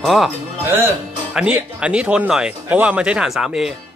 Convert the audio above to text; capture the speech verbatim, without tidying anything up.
อ๋อ เออ อันนี้อันนี้ทนหน่อย เพราะว่ามันใช้ถ่าน สาม เอ